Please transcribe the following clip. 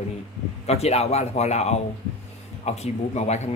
นี้ ก็คิดเอาว่าพอเราเอา clean boost มาไว้ข้าง